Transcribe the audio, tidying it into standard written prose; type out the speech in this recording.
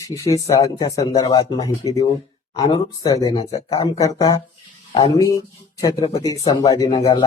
स्थळांच्या संदर्भात माहिती देऊन अनुरूप स्थळ देण्याचं काम करतात. आणि मी छत्रपती संभाजीनगरला.